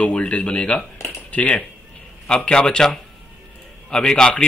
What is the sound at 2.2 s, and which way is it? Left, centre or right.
Speech, centre.